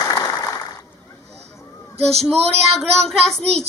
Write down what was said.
Dëshmori Agron Krasniqi.